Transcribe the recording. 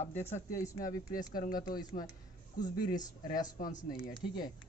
आप देख सकते हो इसमें अभी प्रेस करूँगा तो इसमें कुछ भी रेस्पॉन्स नहीं है, ठीक है।